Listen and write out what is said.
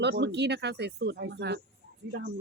รถเมื่อกี้นะคะ ใส่สูทนะคะ สีดำ